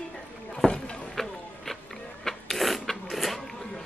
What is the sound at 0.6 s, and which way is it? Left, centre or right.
Rowboat, centre.